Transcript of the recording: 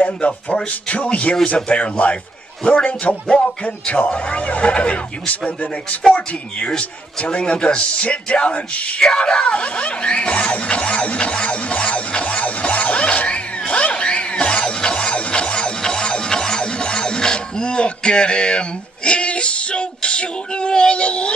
The first 2 years of their life learning to walk and talk. And then you spend the next 14 years telling them to sit down and shut up! Look at him. He's so cute and all.